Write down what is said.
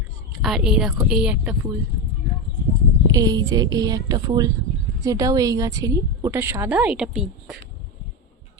আর এই দেখো, এই একটা ফুল, এই যে এই একটা ফুল, যেটাও এই গাছেরই, ওটা সাদা, এটা পিঙ্ক।